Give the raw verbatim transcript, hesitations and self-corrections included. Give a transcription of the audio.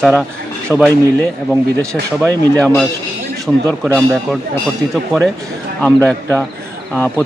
তারা সবাই মিলে এবং বিদেশের সবাই মিলে আমরা সুন্দর করে আমরা একত্রিত করে আমরা একটা।